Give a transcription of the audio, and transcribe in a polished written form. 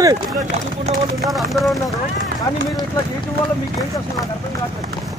చదువుకున్న వాళ్ళు ఉన్నారు, అందరూ ఉన్నారు. కానీ మీరు ఇట్లా చేయటం వల్ల మీకు ఏంటి అసలు నాకు అర్థం కావట్లేదు.